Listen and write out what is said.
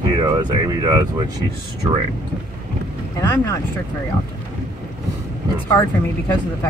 As Amy does when she's strict. And I'm not strict very often. It's hard for me because of the fact.